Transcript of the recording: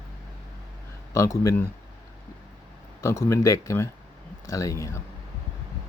ตอนคุณเป็นเด็กใช่ไหม อะไรอย่างเงี้ยครับ